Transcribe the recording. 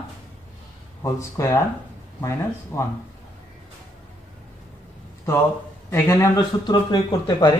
Whole square minus one. তো এখানে আমরা সূত্র প্রয়োগ করতে পারি।